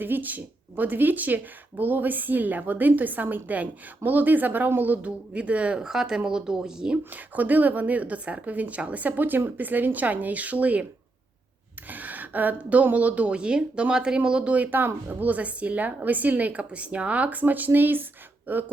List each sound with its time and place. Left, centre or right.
0.0 s a woman's voice: right
5.8 s a woman's voice: centre
7.1 s a woman's voice: right
11.9 s a woman's voice: right